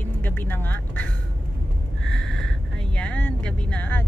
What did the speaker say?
Gabi na nga. Ayan, gabi na.